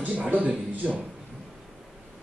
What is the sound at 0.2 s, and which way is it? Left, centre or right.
Speech, right.